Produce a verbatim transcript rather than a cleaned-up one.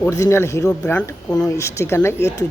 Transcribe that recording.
Original hero brand, কোনো sticker নাই, এ two.